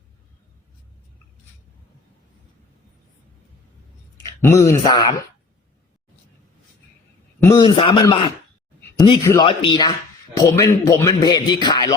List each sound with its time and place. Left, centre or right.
4.4 s a man's voice: centre
7.3 s a man's voice: centre
7.6 s a man's voice: left